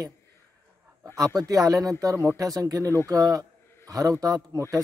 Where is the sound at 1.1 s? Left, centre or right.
Right.